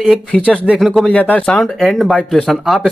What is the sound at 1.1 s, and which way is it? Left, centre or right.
Speech, left.